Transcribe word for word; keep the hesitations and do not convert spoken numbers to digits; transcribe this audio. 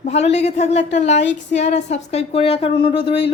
ভালো লেগে থাকলে একটা লাইক, শেয়ার আর সাবস্ক্রাইব করে রাখার অনুরোধ রইল।